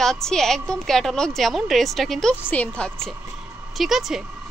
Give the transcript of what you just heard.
যাচ্ছি একদম ক্যাটালগ যেমন ড্রেসটা কিন্তু সেম থাকছে, ঠিক আছে?